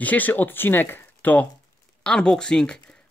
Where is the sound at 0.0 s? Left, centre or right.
Left.